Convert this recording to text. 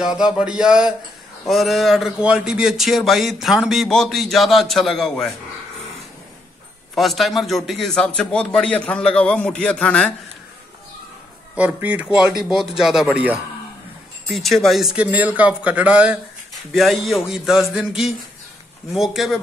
ज्यादा बढ़िया है और अडर क्वालिटी भी अच्छी है भाई, थन भी बहुत ही ज्यादा अच्छा लगा हुआ है। फर्स्ट टाइमर झोटी के हिसाब से बहुत बढ़िया थन लगा हुआ है, मुठिया थन है और पीठ क्वालिटी बहुत ज्यादा बढ़िया। पीछे भाई इसके मेल का कटड़ा है, ब्याई होगी 10 दिन की। मौके पे।